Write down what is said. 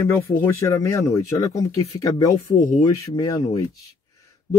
Em Belford Roxo era meia-noite. Olha como que fica Belford Roxo meia-noite.